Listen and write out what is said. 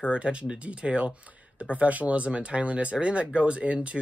Her attention to detail, the professionalism and timeliness, everything that goes into